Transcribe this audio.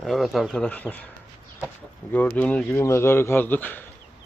Evet arkadaşlar. Gördüğünüz gibi mezarı kazdık.